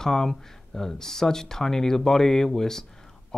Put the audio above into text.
Such tiny little body with